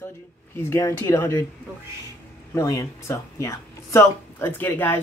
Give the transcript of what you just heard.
Told you, he's guaranteed 100 million. So yeah. So let's get it, guys.